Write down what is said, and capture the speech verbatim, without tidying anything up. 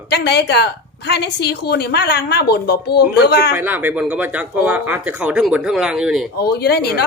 จังใดก็ภายในสี่คู่นี่มาล่างมาบนบ่ปู่หรือว่า มันสิไปล่างไปบนก็บ่จักเพราะว่าอาจจะเข้าทั้งบนทั้งล่างอยู่นี่ โอ้อยู่ในนี่เนาะ